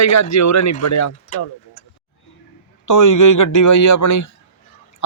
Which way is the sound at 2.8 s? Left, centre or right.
Left.